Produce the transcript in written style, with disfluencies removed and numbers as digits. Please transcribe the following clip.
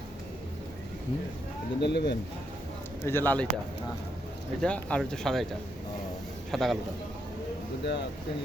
দুটো নেবেন? এই যে লাল এটা, এটা আর হচ্ছে সাদা, এটা সাদা কালোটা। দুটা 3।